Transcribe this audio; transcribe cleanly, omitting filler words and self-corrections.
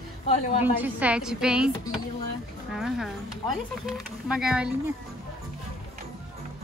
Olha o abajur, 27, bem. Pila. Aham. Olha isso aqui. Uma gaiolinha.